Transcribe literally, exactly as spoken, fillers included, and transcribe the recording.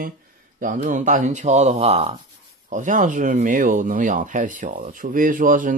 养这种大型锹的话，好像是没有能养太小的，除非说是。